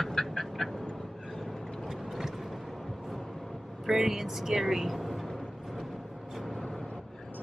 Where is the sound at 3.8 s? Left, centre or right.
Centre.